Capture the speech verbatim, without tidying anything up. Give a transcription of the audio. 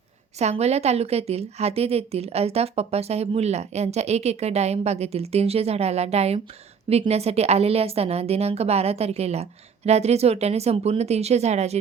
सांगोला तालुक्यातील हातीद येथील अल्ताफ पप्पासाहेब मुल्ला यांच्या एक एकर डाळिंब बागेतील तीनशे झाडाला डाळिंब विकण्यासाठी आलेले असताना दिनांक बारा तारखेला रात्री चोरट्यांनी संपूर्ण तीनशे झाडाची.